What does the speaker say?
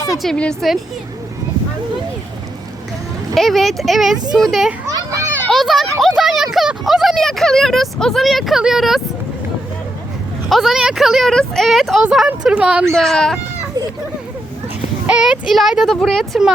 Seçebilirsin. Evet, Sude. Ozan yakala. Ozan'ı yakalıyoruz. Ozan'ı yakalıyoruz. Ozan'ı yakalıyoruz. Evet, Ozan tırmandı. Evet, İlayda da buraya tırmandı.